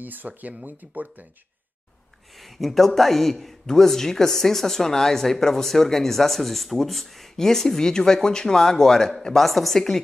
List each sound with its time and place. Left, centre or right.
0.0 s speech: right
2.4 s speech: centre